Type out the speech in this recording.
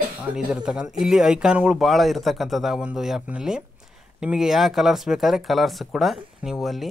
ಅಲ್ಲಿ ಇದಿರ್ತಕ್ಕಂಥ ಇಲ್ಲಿ ಐಕಾನ್ಗಳು ಭಾಳ ಇರ್ತಕ್ಕಂಥದ್ದು ಆ ಒಂದು ಆ್ಯಪ್ನಲ್ಲಿ. ನಿಮಗೆ ಯಾವ ಕಲರ್ಸ್ ಬೇಕಾದರೆ ಕಲರ್ಸ್ ಕೂಡ ನೀವು ಅಲ್ಲಿ.